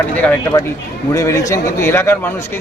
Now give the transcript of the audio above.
Party থেকে আরেকটা party ঘুরে বেরিয়েছেন, কিন্তু এলাকার মানুষকে।